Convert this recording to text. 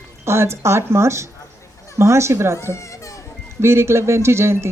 आज 8 मार्च, महाशिवरात्र, वीर एकलव्यांची जयंती.